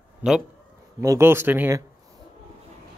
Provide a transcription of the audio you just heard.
Nope. No ghost in here.